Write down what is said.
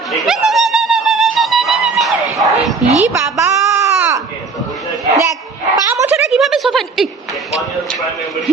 ই বাবা, দেখ পা মোছাটা কিভাবে সোফা।